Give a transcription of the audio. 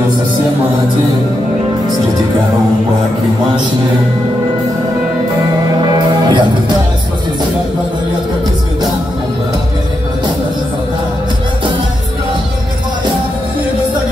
Совсем один среди коробок и машин. Я пытаюсь просто сделать много лет, как и звезда.